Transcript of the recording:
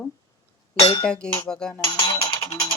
ಲೈಟಾಗಿ ಇವಾಗ ನಾನು.